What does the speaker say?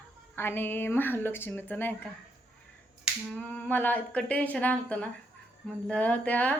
आणि महालक्ष्मीचं नाही का, मला इतकं टेन्शन आलं होतं ना, म्हणलं त्या.